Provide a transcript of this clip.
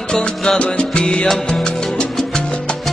Encontrado en ti amor.